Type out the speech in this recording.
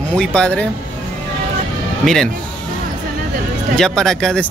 Muy padre. Miren, ya para acá de